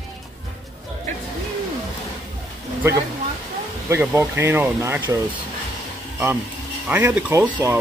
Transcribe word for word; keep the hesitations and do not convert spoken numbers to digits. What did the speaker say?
It's huge. It's like a, it's like a volcano of nachos. Um, I had the coleslaw.